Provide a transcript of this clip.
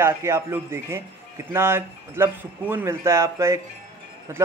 आके आप लोग देखें कितना मतलब सुकून मिलता है आपका एक। मतलब।